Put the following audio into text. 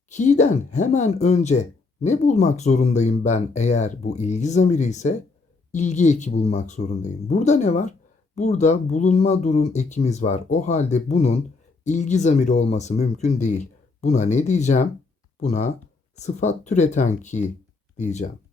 Ki'den hemen önce ne bulmak zorundayım ben eğer bu ilgi zamiri ise? İlgi eki bulmak zorundayım. Burada ne var? Burada bulunma durum ekimiz var. O halde bunun ilgi zamiri olması mümkün değil. Buna ne diyeceğim? Buna sıfat türeten ki diyeceğim.